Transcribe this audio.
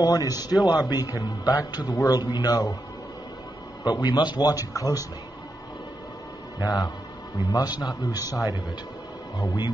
Is still our beacon back to the world we know. But we must watch it closely. Now, we must not lose sight of it, or we